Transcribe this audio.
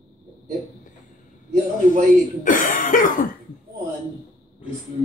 The only way it can be one is through.